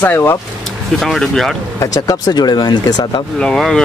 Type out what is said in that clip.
आए हो आप? सीतामढ़ी बिहार। अच्छा, कब से जुड़े हुए हैं इनके साथ आप? लगभग।